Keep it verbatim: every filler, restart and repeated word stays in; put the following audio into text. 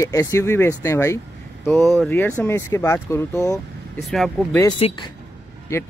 S U V बेचते हैं भाई। तो रियर से मैं इसके बात करूँ तो इसमें आपको बेसिक ये।